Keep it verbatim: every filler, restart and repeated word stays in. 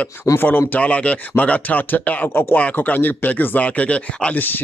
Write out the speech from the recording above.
Umfana omdala ke makathathe okwakhe okanye iibhegi zakhe ke alishiye.